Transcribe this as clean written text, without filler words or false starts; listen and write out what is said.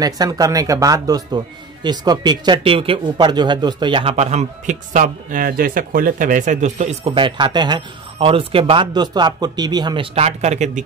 Connection करने के बाद दोस्तों इसको पिक्चर ट्यूब के ऊपर जो है दोस्तों यहाँ पर हम फिक्स सब जैसे खोले थे वैसे दोस्तों इसको बैठाते हैं। और उसके बाद दोस्तों आपको टीवी हम स्टार्ट करके।